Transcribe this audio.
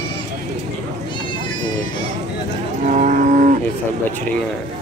ये सब बछड़ियाँ।